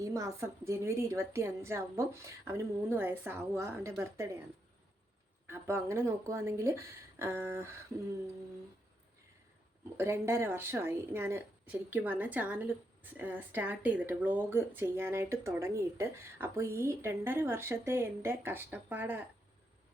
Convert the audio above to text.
ഈ മാസം ജനുവരി 25 ആകുമ്പം അവന് 3 വയസ്സാവുക, അവന്റെ ബർത്ത്ഡേ ആണ്. അപ്പോൾ അങ്ങനെ നോക്കുകയാണെങ്കിൽ 2.5 വർഷമായി ഞാൻ ശരിക്കും പറഞ്ഞാൽ ചാനൽ സ്റ്റാർട്ട് ചെയ്തിട്ട്, വ്ളോഗ് ചെയ്യാനായിട്ട് തുടങ്ങിയിട്ട്. അപ്പോൾ ഈ 2.5 വർഷത്തെ എന്റെ കഷ്ടപ്പാട്.